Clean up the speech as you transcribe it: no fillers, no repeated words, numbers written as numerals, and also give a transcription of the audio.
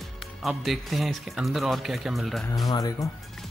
अब देखते हैं इसके अंदर और क्या क्या मिल रहा है हमारे को।